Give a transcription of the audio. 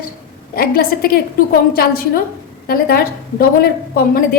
এক গ্লাসের থেকে একটু কম চাল ছিল, তাহলে তার ডবলের কম, মানে।